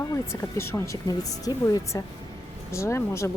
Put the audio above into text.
Капюшончик не відстібується. Вже може.